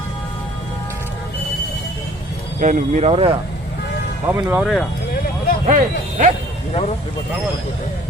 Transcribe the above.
ఏ, మీరెవరయ్యా బాబు? నువ్వెవరయ్యా? మీరెవరు?